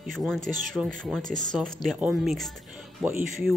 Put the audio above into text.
If you want it strong, if you want it soft, they're all mixed. But if you